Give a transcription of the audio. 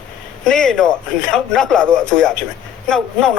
နှေးရင်တော့နောက်နောက်လာတော့အစိုးရဖြစ်မယ်နောက်နောက်။